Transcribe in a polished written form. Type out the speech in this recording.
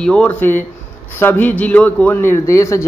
ओर से सभी जिलों को निर्देश।